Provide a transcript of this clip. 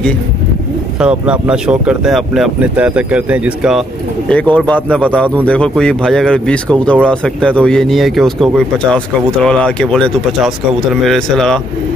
सब अपना अपना शौक़ करते हैं, अपने अपने तय तक करते हैं। जिसका एक और बात मैं बता दूं, देखो कोई भाई अगर 20 कबूतर उड़ा सकता है तो ये नहीं है कि उसको कोई 50 कबूतर वाला आके बोले तो 50 कबूतर मेरे से लड़ा।